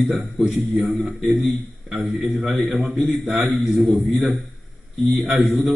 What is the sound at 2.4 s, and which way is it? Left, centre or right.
Speech, centre.